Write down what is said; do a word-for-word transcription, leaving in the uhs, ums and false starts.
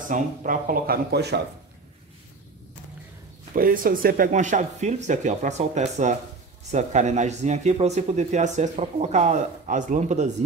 Para colocar no pós-chave. Por isso você pega uma chave Phillips aqui, ó, para soltar essa, essa carenagemzinha aqui, para você poder ter acesso para colocar as lâmpadas.